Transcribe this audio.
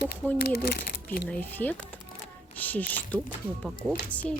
Кухонні йдуть, піна ефект, 6 штук в упаковці.